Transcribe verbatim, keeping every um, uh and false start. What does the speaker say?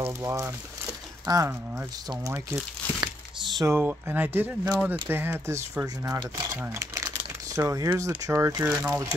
Blah, blah. And I don't know, I just don't like it. So, and I didn't know that they had this version out at the time. So here's the charger and all the good.